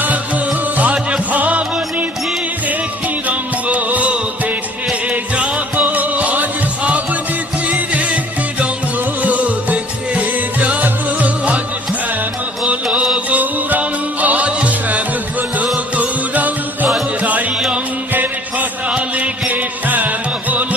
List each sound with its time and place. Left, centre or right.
1.3 s music: right
3.2 s music: right
9.2 s music: right
12.6 s music: centre
13.3 s music: right
18.9 s music: right